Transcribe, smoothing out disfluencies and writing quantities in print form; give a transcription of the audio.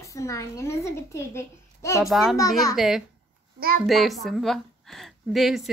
Annemizi bitirdik. Devsin Babam bir dev. Dev Devsin bak. Devsin.